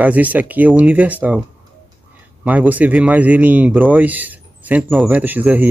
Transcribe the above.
Caso esse aqui é o universal. Mas você vê mais ele em Bros 190 XRE.